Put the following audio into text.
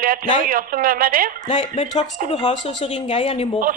Til å gjøre så mye med det. Nei, men takk skal du ha, så ringer jeg igjen i morgen.